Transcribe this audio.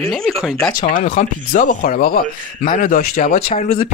نمی‌کنید بچه ها؟ من می‌خوام پیتزا بخورم. آقا منو داشت جواد چند روز.